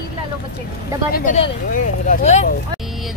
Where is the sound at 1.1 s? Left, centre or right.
Left.